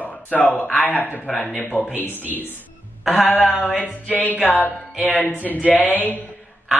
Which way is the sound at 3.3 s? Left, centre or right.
Left.